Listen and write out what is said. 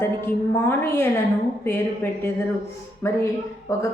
అతనికి ఇమ్మానుయేలను పేరు పెట్టెదరు. మరి ఒక